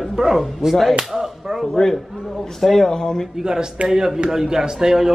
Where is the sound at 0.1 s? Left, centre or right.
Centre.